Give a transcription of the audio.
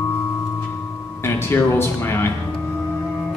And a tear rolls from my eye.